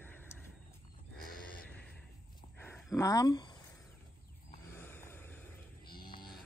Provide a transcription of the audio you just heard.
Mom?